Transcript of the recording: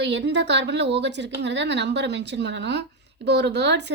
எந்த கார்பனில் OH இருக்குங்கிறத அந்த நம்பரை மென்ஷன் பண்ணணும். இப்போ ஒரு வேர்ட்ஸ்.